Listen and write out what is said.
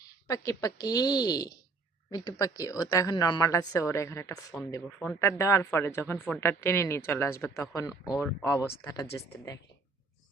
পাখি পাখি মিটু পাখি, ও তো এখন নর্মাল আছে। ওর এখন একটা ফোন দেবো। ফোনটা দেওয়ার পরে যখন ফোনটা টেনে নিয়ে চলে আসবে তখন ওর অবস্থাটা জাস্ট দেখে।